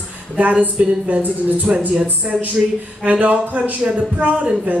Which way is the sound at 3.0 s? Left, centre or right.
Right.